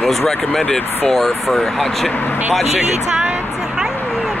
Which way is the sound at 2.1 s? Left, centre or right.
Left.